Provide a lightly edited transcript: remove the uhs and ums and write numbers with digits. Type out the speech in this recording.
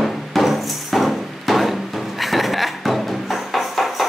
Đấy.